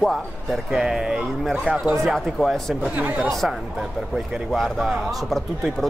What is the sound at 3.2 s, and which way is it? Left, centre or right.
Speech, centre.